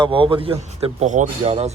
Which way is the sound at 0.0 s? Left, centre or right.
Centre.